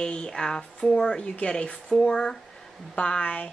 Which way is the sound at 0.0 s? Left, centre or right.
Left.